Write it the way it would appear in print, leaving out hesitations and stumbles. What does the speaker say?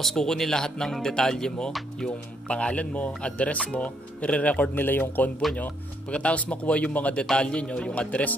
Tapos kukunin lahat ng detalye mo, yung pangalan mo, address mo, i-record nila yung convo nyo. Pagkatapos makuha yung mga detalye nyo, yung address.